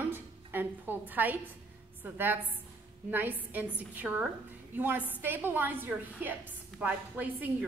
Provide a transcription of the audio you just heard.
And pull tight, so that's nice and secure. You want to stabilize your hips by placing your